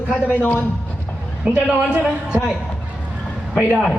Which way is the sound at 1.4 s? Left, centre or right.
Centre.